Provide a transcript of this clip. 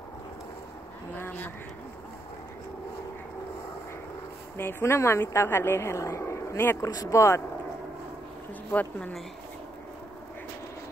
Mama. Ne'e ai-funan mak ami tau hale'u hela. Ne'e krús boot. Krús boot mak ne'e.